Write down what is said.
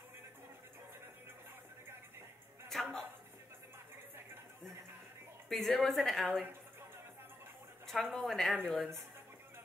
Changmo. BJ was in an alley. Changmo in an ambulance.